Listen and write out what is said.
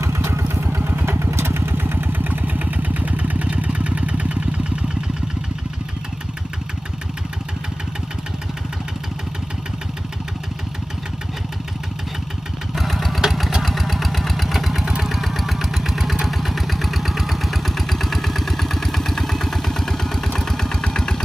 (no speech)